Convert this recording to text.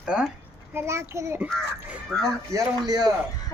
ஆ? சும்மா ஏற முடியலையா?